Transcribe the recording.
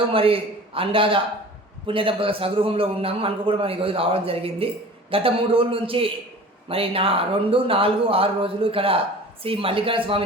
మరి అనురాధ పుణ్యదంపతుల స్వగృహంలో ఉన్నాము. అనుకో కూడా మనం ఈరోజు రావడం జరిగింది. గత 3 రోజుల నుంచి మరి నా 2, 4, 6 రోజులు ఇక్కడ శ్రీ మల్లికార్జున స్వామి.